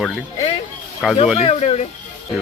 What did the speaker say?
आवडली. काजूवाली. एवढे एवढे.